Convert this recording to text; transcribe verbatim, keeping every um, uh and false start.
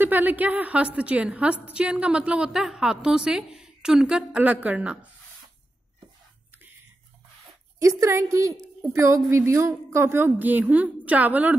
पहले क्या है? हस्तचयन। हस्तचयन का मतलब होता है हाथों से चुनकर अलग करना। इस तरह की उपयोग विधियों का उपयोग गेहूं, चावल और।